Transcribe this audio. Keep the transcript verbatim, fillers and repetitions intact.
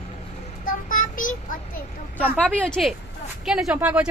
ଚମ୍ପା ବି ଅଛି। ଚମ୍ପା ବି ଅଛେ। କେନେ ଚମ୍ପା ଗଛ?